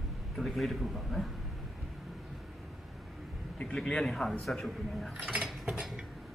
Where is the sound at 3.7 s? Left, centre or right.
Centre.